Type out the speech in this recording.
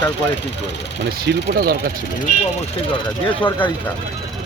তারপরে ঠিক হয়ে যাবে। মানে শিল্পটা দরকার ছিল। শিল্প অবশ্যই দরকার, যে সরকারি থাক।